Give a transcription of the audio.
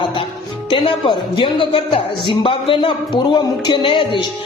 હતા. તેના પર વ્યંગ કરતા ઝિમ્બાબ્વેના પૂર્વ મુખ્ય ન્યાયાધીશ.